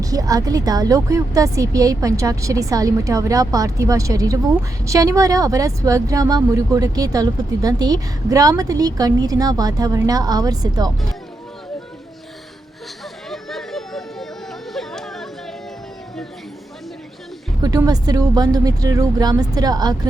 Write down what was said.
ಅಗಲಿದ ಲೋಕಾಯುಕ್ತ ಸಿಪಿಐ ಪಂಚಾಕ್ಷರಿ ಸಾಲಿಮಠ ಅವರ ಪಾರ್ಥಿವ ಶರೀರವು ಶನಿವಾರ ಅವರ ಸ್ವಗ್ರಾಮ ಮುರುಗೋಡಕ್ಕೆ ತಲುಪುತ್ತಿದ್ದಂತೆ ಗ್ರಾಮದಲ್ಲಿ ಕಣ್ಣೀರಿನ ವಾತಾವರಣ ಆವರಿಸಿತು. ಕುಟುಂಬಸ್ಥರು, ಬಂಧು ಮಿತ್ರರು, ಗ್ರಾಮಸ್ಥರ.